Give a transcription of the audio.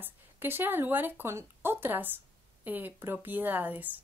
Que llega a lugares con otras propiedades.